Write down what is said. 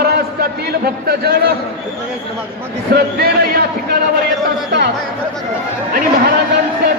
महाराष्ट्रातील भक्तजन श्रद्धेनं या ठिकाणावर येत असतात आणि महाराजांचं.